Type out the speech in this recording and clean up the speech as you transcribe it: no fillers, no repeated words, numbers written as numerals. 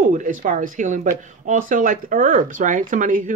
As far as healing, but also like herbs, right? Somebody who